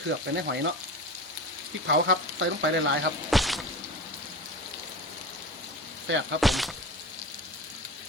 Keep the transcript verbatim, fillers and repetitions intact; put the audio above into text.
เคลือบไปในหอยเนาะ พริกเผาครับใส่ลงไปหลายๆครับ แซ่บครับผม